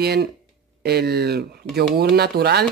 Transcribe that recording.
Bien el yogur natural.